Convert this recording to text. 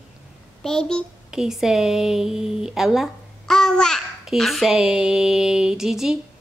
Baby. Can you say Ella? Ella. Can you say Gigi?